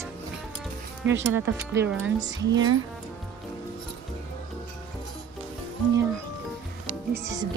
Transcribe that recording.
There's a lot of clearance here. Yeah, this is